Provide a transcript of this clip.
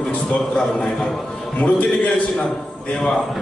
స్తోత్రాలు నాయన. మృతిని గెలిచిన దేవా.